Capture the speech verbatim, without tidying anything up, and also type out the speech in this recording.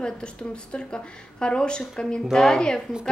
То, что мы столько хороших комментариев. Мы